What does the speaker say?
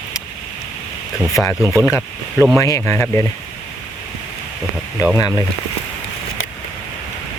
ขึงฟ้าขึงฝนครับลมมาแห้งหาครับเดี๋ยวนี้ ดูครับดอกงามเลยครับ